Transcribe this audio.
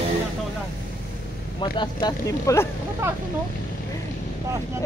Mataas-taas din pala. Mataas, no? Taas na.